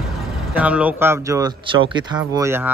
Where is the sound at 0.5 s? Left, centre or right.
Centre.